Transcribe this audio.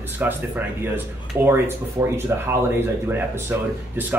Discuss different ideas, or it's before each of the holidays I do an episode discussing.